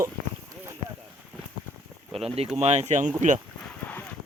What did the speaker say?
Parang di kumain si Anggol ah.